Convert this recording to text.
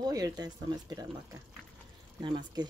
Y ahorita estamos esperando acá. Nada más que